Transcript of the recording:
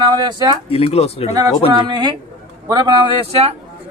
ఈ లింక్ లో వస్తుంది చూడు, ఓపెన్ చేయి. పురపనామధేయస్య.